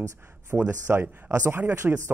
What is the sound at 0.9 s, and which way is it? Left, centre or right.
Speech, right.